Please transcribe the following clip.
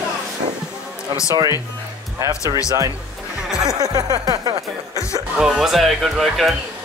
I'm sorry, I have to resign. Well, was I a good worker?